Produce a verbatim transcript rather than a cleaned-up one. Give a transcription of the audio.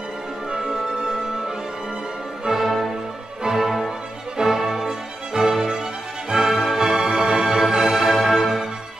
(no speech)